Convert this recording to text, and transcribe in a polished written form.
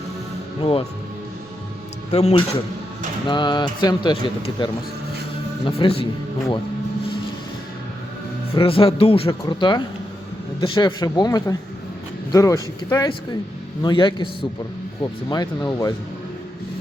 Вот. То мульчер. На цем теж є такий термос. На фрезі. Вот. Фреза дуже крута, дешевше Бомета, дорожче китайської, але якість супер. Хлопці, майте на увазі.